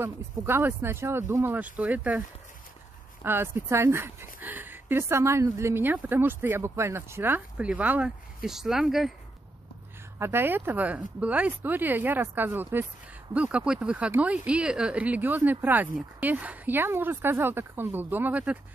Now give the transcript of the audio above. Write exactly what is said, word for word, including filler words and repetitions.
Испугалась сначала, думала, что это а, специально, персонально для меня, потому что я буквально вчера поливала из шланга. А до этого была история, я рассказывала, то есть был какой-то выходной и э, религиозный праздник. И я мужу сказала, так как он был дома в этот